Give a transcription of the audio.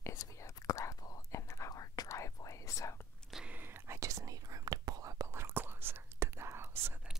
Is we have gravel in our driveway, so I just need room to pull up a little closer to the house so that